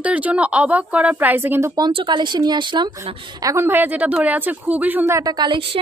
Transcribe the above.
জন্য অবাক করা প্রাইসে কিন্তু পঞ্চ কালেকশন নিয়ে আসলাম। এখন ভাইয়া যেটা ধরে আছে খুবই সুন্দর একটা কালেকশন।